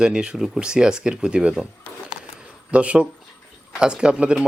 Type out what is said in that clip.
জানিয়ে শুরু করছি আজকের প্রতিবেদন। দর্শক, আজকে আপনাদের